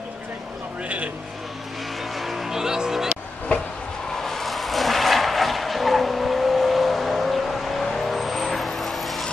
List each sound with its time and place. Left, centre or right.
0.8 s vehicle: right
2.1 s music: centre
4.2 s vehicle: centre